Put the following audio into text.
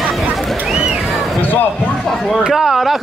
Pessoal, por favor. Caraca.